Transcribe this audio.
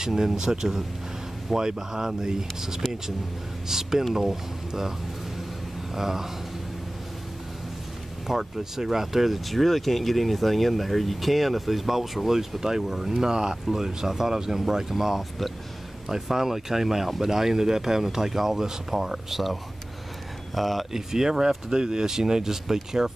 In such a way behind the suspension spindle, the part that you see right there, that you really can't get anything in there. You can if these bolts are loose, but they were not loose. I thought I was going to break them off, but they finally came out. But I ended up having to take all this apart. So if you ever have to do this, you need to just be careful.